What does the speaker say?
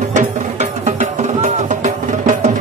(no speech)